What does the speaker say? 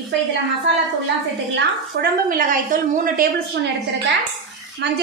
இப்போ இதில் மசாலா தூள்லாம் சேர்த்துக்கலாம். குழம்பு மிளகாய் தூள் 3 டேபிள் ஸ்பூன் எடுத்திருக்கேன். மஞ்சள்.